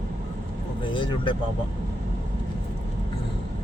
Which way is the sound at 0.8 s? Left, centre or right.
Left.